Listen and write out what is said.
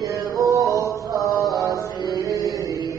Δόξα.